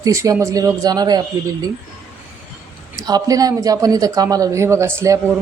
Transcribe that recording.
30व्या मजलीवर जाणार आहे आपली बिल्डिंग. आपली नाही, म्हणजे आपण इथं कामाला आलो. हे बघा, स्लॅबवरून.